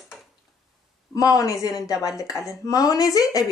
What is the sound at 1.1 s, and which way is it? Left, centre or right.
Speech, left.